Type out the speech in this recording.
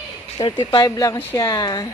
35 lang siya.